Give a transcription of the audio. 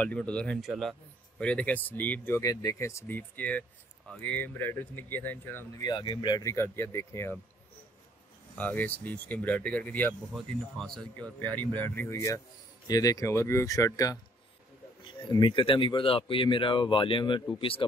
Quality में trouser है इंशाल्लाह। और ये देखें स्लीव जो कि देखें स्लीव के आगे एम्ब्रॉयडरी ने किया था, इंशाल्लाह हमने भी आगे एम्ब्रॉयडरी कर दिया। देखें आप आगे स्लीव्स की एम्ब्रॉयडरी करके दिया, बहुत ही नफासत की और प्यारी एम्ब्रॉयडरी हुई है। ये देखें ओवरव्यू शर्ट का। उम्मीद करते हैं व्यूअर्स आपको ये मेरा वॉल्यूम 2 पीस का।